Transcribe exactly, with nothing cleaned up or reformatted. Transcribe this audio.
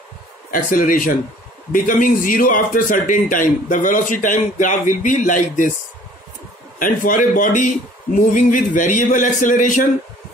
Acceleration becoming zero after certain time, the velocity time graph will be like this. And for a body moving with variable acceleration,